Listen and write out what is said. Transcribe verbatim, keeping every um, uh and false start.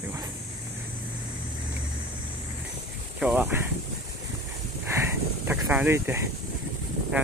今日はたくさん歩いて。